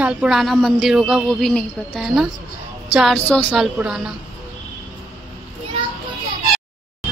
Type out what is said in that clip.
साल पुराना मंदिर होगा वो भी नहीं पता है ना, 400 साल पुराना।